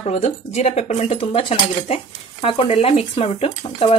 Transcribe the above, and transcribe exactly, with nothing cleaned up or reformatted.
ಹಾಕೊಳ್ಬೋದು. Jeera peppermint ತುಂಬ ಚೆನ್ನಾಗಿರುತ್ತೆ. ಹಾಕೊಂಡೆಲ್ಲ mix ಮಾಡಿಬಿಟ್ಟು ಕವರ್.